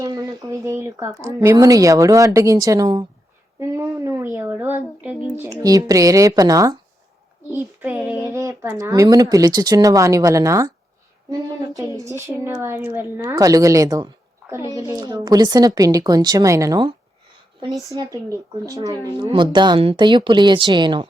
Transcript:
మనకు విధేయులు కాకుండా మిమ్మును ఎవడు అడ్డగించెను? మిమ్మును ఎవడు అడ్డగించెను? ఈ ప్రేరేపణ ఈ ప్రేరేపణ మిమ్మును పిలుచుచున్న వాని వలన మిమ్మును పిలిచిచున్న వాని వలన కలుగలేదు. కలుగలేదు. పులిసిన పిండి కొంచెమైనను పులిసిన పిండి కొంచెమైనను ముద్ద అంతయు పులియచేయును.